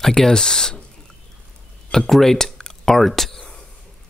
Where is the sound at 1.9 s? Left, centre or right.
Centre.